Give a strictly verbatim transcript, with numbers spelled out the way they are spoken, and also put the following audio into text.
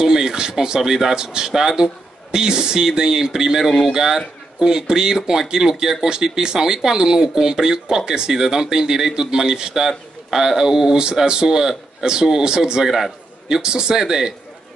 Assumem responsabilidades de Estado, decidem, em primeiro lugar, cumprir com aquilo que é a Constituição. E quando não o cumprem, qualquer cidadão tem direito de manifestar a, a, a sua, a sua, o seu desagrado. E o que sucede é,